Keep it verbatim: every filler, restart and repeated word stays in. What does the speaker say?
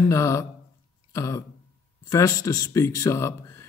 Uh, uh, Festus speaks up.